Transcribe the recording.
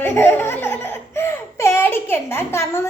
പേടിക്കണ്ട, കാരണം.